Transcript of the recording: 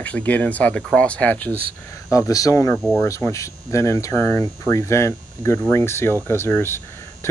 Actually get inside the crosshatches of the cylinder bores, which then in turn prevent good ring seal, because there's